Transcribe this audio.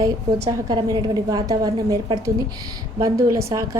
ప్రోత్సాహకరమైనటువంటి వాతావరణం ఏర్పడుతుంది. బంధువుల సహకారం.